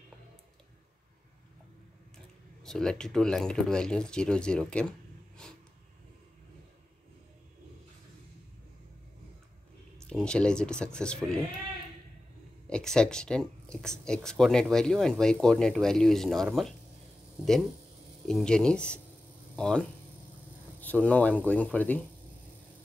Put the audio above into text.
So latitude longitude value is 0 0 came. Initialize it successfully. X axis and x coordinate value and y coordinate value is normal. Then engine is on. So now I am going for the